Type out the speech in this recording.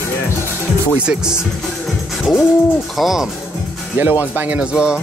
Yes. 46. Ooh, calm. Yellow one's banging as well.